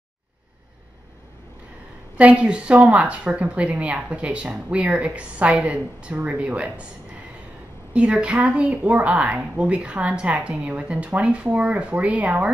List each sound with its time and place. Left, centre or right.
2.1 s a woman's voice: centre
7.9 s a woman's voice: centre